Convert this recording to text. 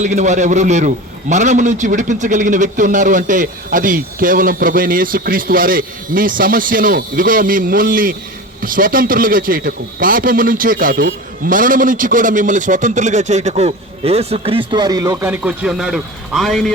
కలిగిన వారు ఎవరూ లేరు. మరణము నుంచి విడిపించగలిగిన వ్యక్తి ఉన్నారు అంటే అది కేవలం ప్రభువైన యేసుక్రీస్తు వారే. మీ సమస్యను ఇదిగో మిమ్మల్ని స్వతంత్రులుగా చేయుటకు, పాపము నుంచే కాదు మరణము నుంచి కూడా మిమ్మల్ని స్వతంత్రులుగా చేయుటకు యేసుక్రీస్తు వారు ఈ లోకానికి వచ్చి ఉన్నాడు. ఆయన.